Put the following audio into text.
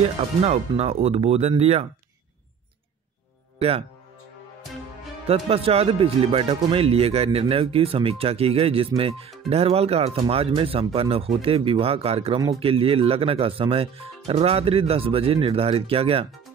अपना अपना उद्बोधन दिया गया। तत्पश्चात पिछली बैठकों में लिए गए निर्णयों की समीक्षा की गई, जिसमें डहरवाल कार समाज में संपन्न होते विवाह कार्यक्रमों के लिए लग्न का समय रात्रि 10 बजे निर्धारित किया गया।